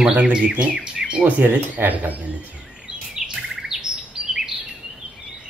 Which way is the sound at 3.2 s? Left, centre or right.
Centre.